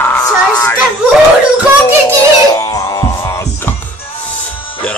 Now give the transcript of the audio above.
そしてボール攻撃。ガク。や。